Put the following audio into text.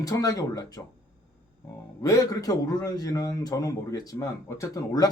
엄청나게 올랐죠. 왜 그렇게 오르는지는 저는 모르겠지만 어쨌든 올랐.